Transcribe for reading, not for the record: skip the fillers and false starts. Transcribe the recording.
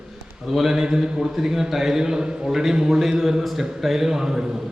അതുപോലെ തന്നെ ഇതിന് കൊടുത്തിരിക്കുന്ന ടൈലുകൾ ഓൾറെഡി മോൾഡ് ചെയ്ത് വരുന്ന സ്റ്റെപ്പ് ടൈലുകളാണ് വരുന്നത്.